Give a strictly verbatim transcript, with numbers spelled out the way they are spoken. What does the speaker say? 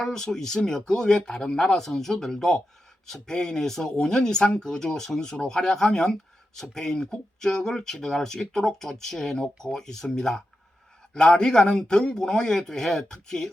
수 있으며 그 외 다른 나라 선수들도 스페인에서 오 년 이상 거주 선수로 활약하면 스페인 국적을 취득할 수 있도록 조치해 놓고 있습니다. 라리가는 등번호에 대해 특히.